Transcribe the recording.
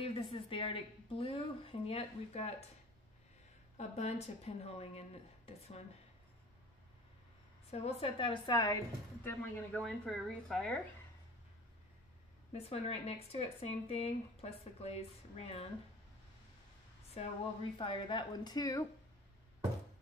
This is the Arctic Blue, and yet we've got a bunch of pinholing in this one. So we'll set that aside. I'm definitely going to go in for a refire. This one right next to it, same thing, plus the glaze ran. So we'll refire that one too.